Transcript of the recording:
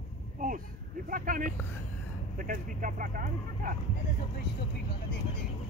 Ô, Russo, vem pra cá, né? Você quer desbicar pra cá, vem pra cá. Cadê seu peixe, seu pipa? Cadê? Cadê?